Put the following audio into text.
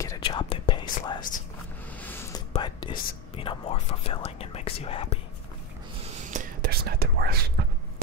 Get a job that pays less, but is, you know, more fulfilling and makes you happy. There's nothing worse.